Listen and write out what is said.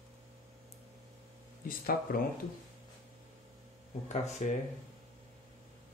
Está pronto o café.